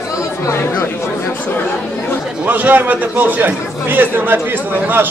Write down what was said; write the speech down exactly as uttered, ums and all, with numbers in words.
Уважаемые однополчане, песня написана в наш.